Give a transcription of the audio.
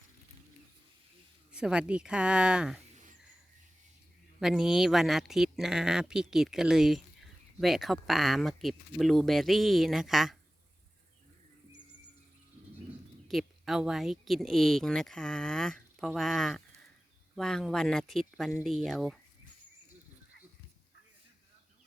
สวัสดีค่ะ วันนี้วันอาทิตย์นะ พี่กิตก็เลย แวะเข้าป่ามาเก็บบลูเบอรี่นะคะ เก็บเอาไว้กินเองนะคะ เพราะว่า ว่างวันอาทิตย์วันเดียว